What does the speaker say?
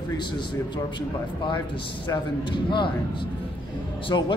Increases the absorption by 5 to 7 times. So what